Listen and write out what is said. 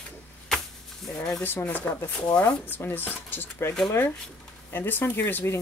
There, this one has got the foil. This one is just regular. And this one here is really